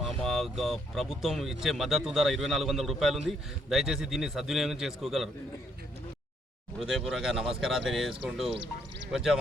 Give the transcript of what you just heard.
ప్రభుత్వం ఇచ్చే మద్దతు ధర 2400 రూపాయలు ఉంది. దయచేసి దీన్ని సద్వినియోగం చేసుకోగలరు. హృదయపూర్వక నమస్కారాలు తెలియజేసుకుంటూ కొంచెం.